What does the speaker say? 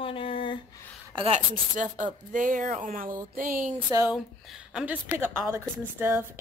Corner. I got some stuff up there on my little thing. So I'm just pick up all the Christmas stuff.